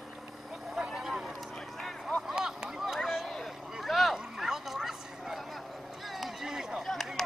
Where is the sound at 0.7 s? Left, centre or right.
Centre.